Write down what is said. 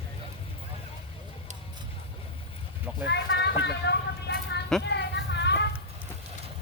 ล็อกเลยปิดเลย